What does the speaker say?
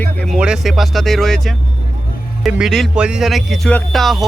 মোড়ের সে পাশটাতেই রয়েছে। মিডিল পজিশনে কিছু একটা।